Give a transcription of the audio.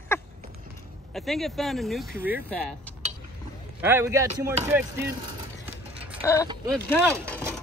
I think I found a new career path. All right, we got two more tricks, dude. Let's go.